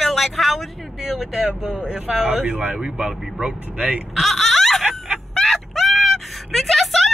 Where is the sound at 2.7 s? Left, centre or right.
Centre.